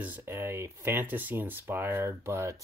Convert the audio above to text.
Is a fantasy inspired, but